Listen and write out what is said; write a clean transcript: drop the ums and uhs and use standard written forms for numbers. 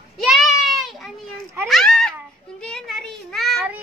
Yay! Ano yan? Harina! Ah! Hindi yan harina.